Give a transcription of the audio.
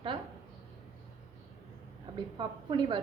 அப்படி பப்புனி.